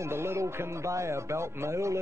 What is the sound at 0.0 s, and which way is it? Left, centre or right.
Speech, right.